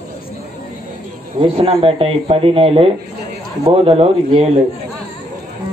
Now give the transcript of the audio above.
Vishnampettai 17, Poodalur 7.